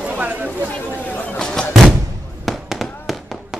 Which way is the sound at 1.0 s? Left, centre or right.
Left.